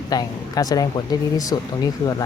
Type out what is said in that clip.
แต่งการแสดงผลได้ดีที่สุดตรงนี้คืออะไร